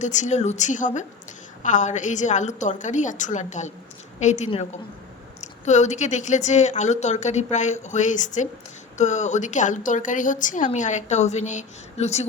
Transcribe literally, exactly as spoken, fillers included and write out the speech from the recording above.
ছিল লুচি হবে, আর এই যে আলুর তরকারি আর ছোলার ডাল, এই তিন রকম। তো ওদিকে দেখলে যে আলুর তরকারি প্রায় হয়ে এসছে। তো ওদিকে আলুর তরকারি হচ্ছে, আমি আর একটা ওভেনে লুচি।